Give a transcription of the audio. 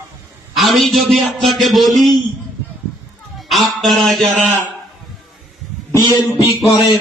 আমি যদি আপনাকে বলি, আপনারা যারা বিএনপি করেন।